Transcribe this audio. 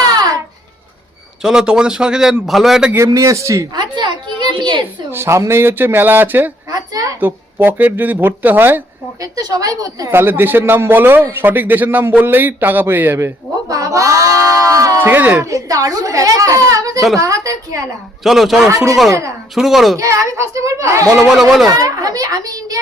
চলো, তোমাদের সঙ্গে যে ভালো একটা গেম নিয়ে এসেছি। আচ্ছা, কি গেম নিয়ে এসছো? সামনেই হচ্ছে মেলা আছে। আচ্ছা। তো পকেট যদি ভরতে হয়, পকেট তো সবাই বলতে। তাহলে দেশের নাম বলো, সঠিক দেশের নাম বললেই টাকা পেয়ে যাবে। ও বাবা, ঠিক আছে? দারুণ। এটা আমাদের চলো। বাহাতের খেলা। চলো চলো, শুরু করো, শুরু করো। কে, আমি ফার্স্টে বলবো? বলো, বলো, বলো। আমি ইন্ডিয়া।